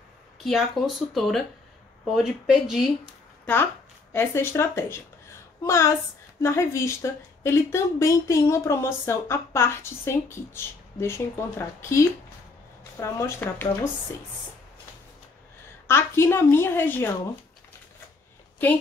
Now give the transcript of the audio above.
Que a consultora pode pedir, tá? Essa estratégia. Mas, na revista, ele também tem uma promoção à parte sem o kit. Deixa eu encontrar aqui para mostrar para vocês. Aqui na minha região, quem